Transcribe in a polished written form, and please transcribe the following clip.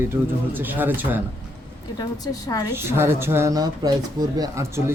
এটার ওজন হচ্ছে 6.5 আনা। এটা হচ্ছে 6.5 আনা, প্রাইস পড়বে 48।